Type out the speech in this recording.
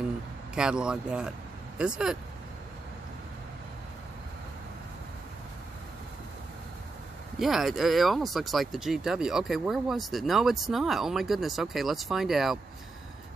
Catalog that. Is it? Yeah, it almost looks like the GW. Okay, where was it? No, it's not. Oh my goodness. Okay, let's find out.